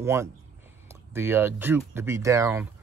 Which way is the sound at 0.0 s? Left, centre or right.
Centre.